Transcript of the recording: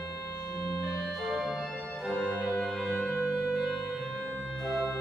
(no speech)